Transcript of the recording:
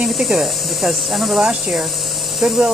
Even think of it, because I remember last year, Goodwill.